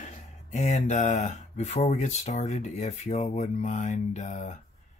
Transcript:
And before we get started, if y'all wouldn't mind